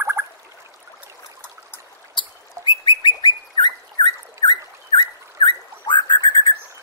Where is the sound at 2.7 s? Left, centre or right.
Left.